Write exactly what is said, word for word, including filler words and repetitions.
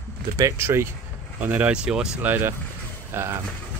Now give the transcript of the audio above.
The battery on that A C isolator um,